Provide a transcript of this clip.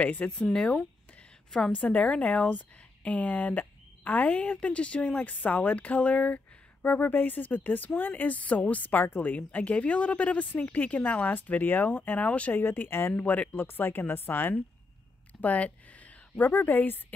Base. It's new from Sundara Nails, and I have been just doing like solid color rubber bases, but this one is so sparkly. I gave you a little bit of a sneak peek in that last video, and I will show you at the end what it looks like in the sun. But rubber base